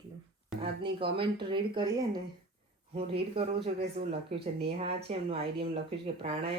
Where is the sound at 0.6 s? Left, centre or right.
Right.